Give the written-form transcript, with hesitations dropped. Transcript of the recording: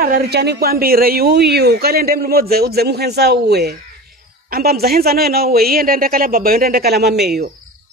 Richa nikwambire yuyu, kale nde mulume udzemuhendza uwe. Amba mudzahendzana na uwe, iye nde andakala babayo, nde andakala mameyo.